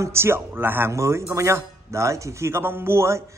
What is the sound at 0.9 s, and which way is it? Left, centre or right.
A man's voice, right.